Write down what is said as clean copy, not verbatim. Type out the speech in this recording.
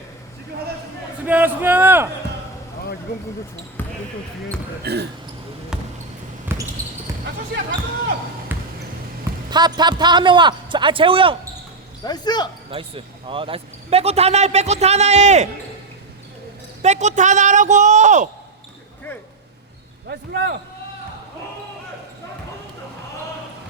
수비하나, 수비하나. 아, 이번 공격 중요했는데. Top, top, top 한 명 와. 아, 재우 형. Nice! Nice. 아, nice. 백코트 하나에, 백코트 하나에. 백코트 하나 하라고. 오케이. Nice block.